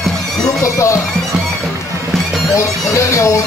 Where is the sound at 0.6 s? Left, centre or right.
Left.